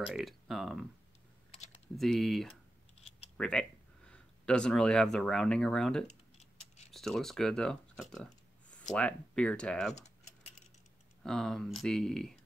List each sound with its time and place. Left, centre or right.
0.0 s speech: centre
2.0 s speech: centre
6.0 s keys jangling: left
6.9 s a sound: centre
8.9 s speech: centre
9.9 s keys jangling: left
11.2 s speech: centre